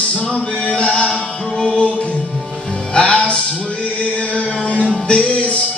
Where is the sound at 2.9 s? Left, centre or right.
Left.